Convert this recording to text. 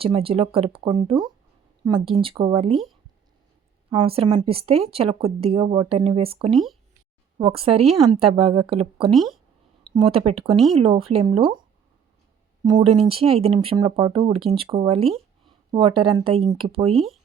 మధ్య మధ్యలో కలుపుకుంటూ మగ్గించుకోవాలి. అవసరం అనిపిస్తే చాలా కొద్దిగా వాటర్ని వేసుకొని ఒకసారి అంతా బాగా కలుపుకొని మూత పెట్టుకొని లో ఫ్లేమ్లో 3 నుంచి 5 నిమిషంల పాటు ఉడికించుకోవాలి. వాటర్ అంతా ఇంకిపోయి.